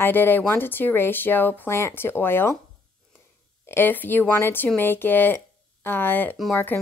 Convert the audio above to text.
I did a 1-to-2 ratio plant to oil. If you wanted to make it more